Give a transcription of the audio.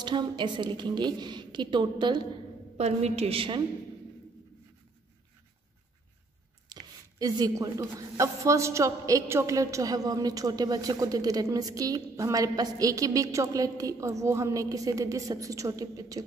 हम ऐसे लिखेंगे कि total permutation is equal to, अब फर्स्ट एक चॉकलेट जो है वो हमने छोटे बच्चे को दे दी, that means कि हमारे पास एक ही बिग चॉकलेट थी और वो हमने किसे दे दी, सबसे छोटे बच्चे।